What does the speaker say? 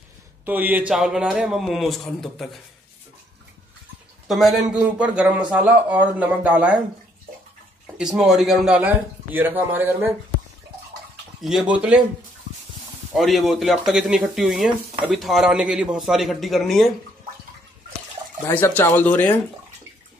तो ये चावल बना रहे हैं, मैं मोमोज खा लूँ तब तक। तो मैंने इनके ऊपर गरम मसाला और नमक डाला है, इसमें और ही गरम डाला है। ये रखा हमारे घर में, ये बोतलें और ये बोतलें अब तक इतनी इकट्ठी हुई हैं। अभी थार आने के लिए बहुत सारी इकट्ठी करनी है। भाई साहब चावल धो रहे हैं।